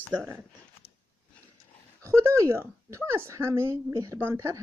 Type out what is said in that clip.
دارد. خدایا تو از همه مهربان‌تر.